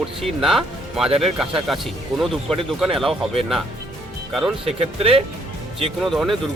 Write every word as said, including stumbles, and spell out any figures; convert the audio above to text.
করছি না। মাজারের কাছাকাছি কোনো ধূপকাঠির দোকান অ্যালাউ হবে না, কারণ সেক্ষেত্রে যে কোনো ধরনের দুর্ঘটনা।